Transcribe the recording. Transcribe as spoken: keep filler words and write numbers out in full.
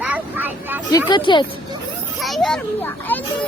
Dikkat et. Kayıyorum ya.